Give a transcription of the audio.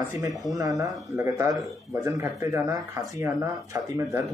खांसी में खून आना, लगातार वजन घटते जाना, खांसी आना, छाती में दर्द।